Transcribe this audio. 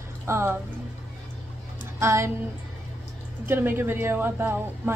I'm gonna make a video about my